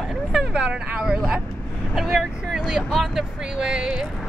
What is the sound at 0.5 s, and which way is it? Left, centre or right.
Speech, centre.